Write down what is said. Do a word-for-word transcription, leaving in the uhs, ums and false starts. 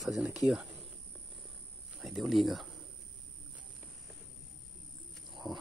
Fazendo aqui, ó. Aí deu liga, ó.